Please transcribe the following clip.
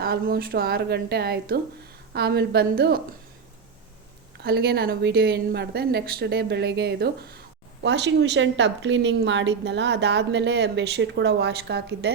Almost 6 ಗಂಟೆ ಆಯಿತು. ಆಮೇಲೆ ಬಂದು ಅಲ್ಲಿಗೆ ನಾನು ವೀಡಿಯೋ ಎಂಡ್ ಮಾಡಿದೆ. ನೆಕ್ಸ್ಟ್ ಡೇ ಬೆಳಗ್ಗೆ ಇದು washing machine tub cleaning ಮಾಡಿದ್ನಲ್ಲ, ಅದಾದಮೇಲೆ ಬೆಡ್ಶೀಟ್ ಕೂಡ ವಾಶ್ಗೆ ಹಾಕಿದ್ದೆ.